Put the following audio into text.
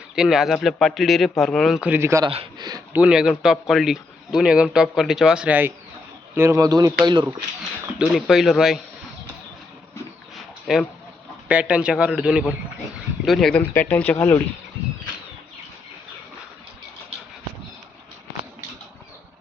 त्यांनी आज आपल्या पाटील डेअरी फार्मवरून खरेदी करा. दोन्ही एकदम टॉप क्वालिटी, दोन्ही एकदम टॉप क्वालिटीच्या वासरे आहे. निर्मळ दोन्ही पहिलं रू, दोन्ही पहिलं रू आहे. एकदम पॅटर्नच्या कालोडी दोन्ही पण, दोन्ही एकदम पॅटर्नच्या कालोडी.